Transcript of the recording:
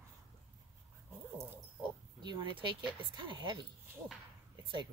Oh, do you want to take it? It's kind of heavy. Oh, it's like